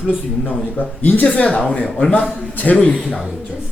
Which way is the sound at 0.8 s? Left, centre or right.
Left.